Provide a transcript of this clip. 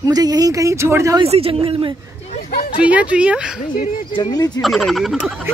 मुझे यहीं कहीं छोड़ जाओ इसी जंगल में। चुईया चुईया। जंगली चिड़िया है ये।